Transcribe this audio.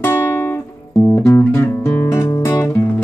(no speech)